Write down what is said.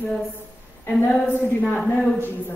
And those who do not know Jesus.